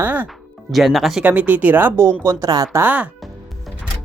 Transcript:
Diyan na kasi kami titira buong kontrata.